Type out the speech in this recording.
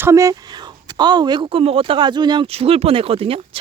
처음에 외국 거 먹었다가 아주 그냥 죽을 뻔했거든요.